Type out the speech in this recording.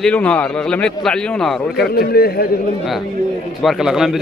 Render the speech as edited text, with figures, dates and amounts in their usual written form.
ليل ونهار، الغلم اللي تطلع ليل ونهار. ولكن مليح هذه غلم. تبارك الله غلم.